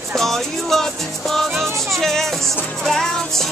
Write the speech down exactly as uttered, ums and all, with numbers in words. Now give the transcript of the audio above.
Call you up for those checks bounce.